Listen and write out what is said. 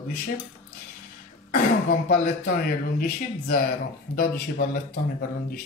12, con pallettoni dell'11.0, 12 pallettoni per l'11.